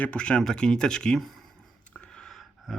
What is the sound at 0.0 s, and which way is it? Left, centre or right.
Speech, centre.